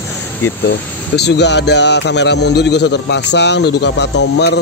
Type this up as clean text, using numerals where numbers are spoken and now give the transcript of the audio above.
Gitu. Terus juga ada kamera mundur juga sudah terpasang, dudukan plat nomor.